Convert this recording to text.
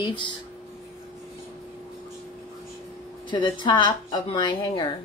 To the top of my hanger.